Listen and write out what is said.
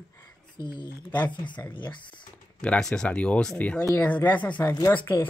Sí, gracias a Dios. Gracias a Dios, tía. Le doy las gracias a Dios que